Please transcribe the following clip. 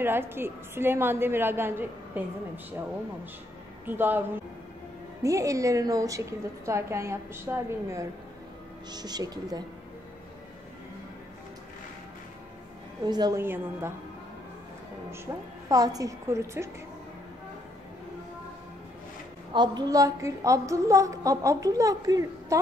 Ki Süleyman Demirel bence benzememiş ya, olmamış. Dudağı ruj. Niye ellerini o şekilde tutarken yapmışlar bilmiyorum. Şu şekilde. Özal'ın yanında koymuşlar. Fatih Korutürk. Abdullah Gül. Abdullah Gül.